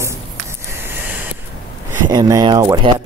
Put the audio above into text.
And now what happens?